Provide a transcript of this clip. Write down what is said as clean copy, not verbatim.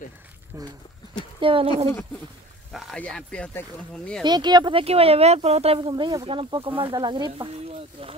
Llévalo, María. Ah, ya empieza usted con su miedo. Sí, es que yo pensé que iba a llover, pero otra vez sombrilla porque anda un poco mal de la gripa.